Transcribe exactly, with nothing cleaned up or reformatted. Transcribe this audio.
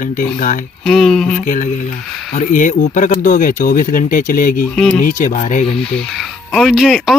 घंटे गाय उसके लगेगा। और ये ऊपर कर दोगे चौबीस घंटे चलेगी, नीचे बारह घंटे। और ये।